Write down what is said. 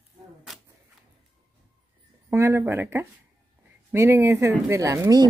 Póngalo para acá. Miren, ese es de la Mimi.